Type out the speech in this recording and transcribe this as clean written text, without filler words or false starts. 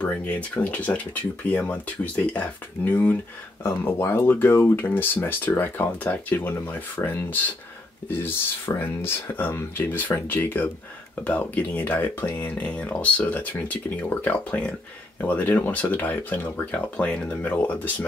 Braingains, currently just after 2 p.m. on Tuesday afternoon. A while ago during the semester, I contacted one of my friends, his friends, James's friend Jacob, about getting a diet plan, and also that turned into getting a workout plan. And while they didn't want to start the diet plan and the workout plan in the middle of the semester,